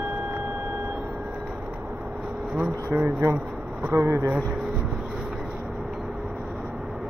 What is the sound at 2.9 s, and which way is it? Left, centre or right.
Speech, right.